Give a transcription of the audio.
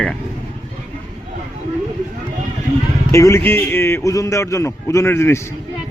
এগুলি কি ওজন দেওয়ার জন্য, ওজনের জিনিস?